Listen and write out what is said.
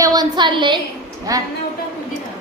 जेवण चाललंय हा? नाव टाकून दिलं.